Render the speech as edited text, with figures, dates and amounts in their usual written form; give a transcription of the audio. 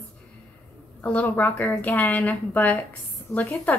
A little rocker again, books. Look at the